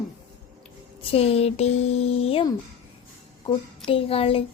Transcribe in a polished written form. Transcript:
ചെടിയും കുട്ടികൾ.